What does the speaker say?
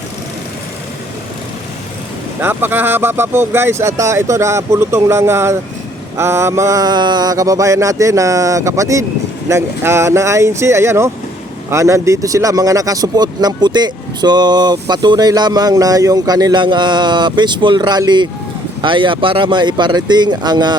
Napakahaba pa po, guys, at ito na pulutong ng mga kababayan natin na kapatid ng INC. Ayan oh. Nandito sila, mga nakasupot ng puti. So patunay lamang na yung kanilang peaceful rally ay para maiparating ang